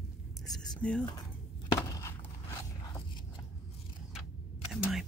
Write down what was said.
This is new. It might